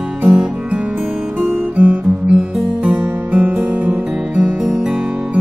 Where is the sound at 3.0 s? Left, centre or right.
Right.